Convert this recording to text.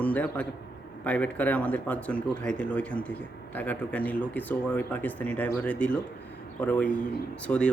দেয় প্রাইভেট কারে আমাদের পাঁচজনকে উঠাই দিল। ওইখান থেকে টাকা টুকা নিল কিছু, ওই পাকিস্তানি ড্রাইভারে দিল। পরে ওই সৌদি।